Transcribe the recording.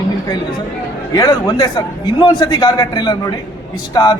ನಿಮ್ಮ ಕೈಲಿದೆ ಸರ್. ಹೇಳೋದು ಒಂದೇ ಸರ್, ಇನ್ನೊಂದ್ಸತಿ ಗಾರ್ಗ ಟ್ರೈಲರ್ ನೋಡಿ, ಇಷ್ಟ.